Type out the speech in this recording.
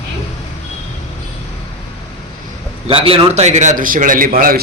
ಈಗಾಗಲೇ ನೋಡ್ತಾ ಇದ್ದೀರಾ ದೃಶ್ಯಗಳಲ್ಲಿ ಬಹಳ.